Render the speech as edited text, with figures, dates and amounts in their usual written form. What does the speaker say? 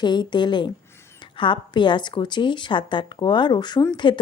সেই তেলে হাফ পেঁয়াজ কুচি, 7-8 কোয়া রসুন থেতো।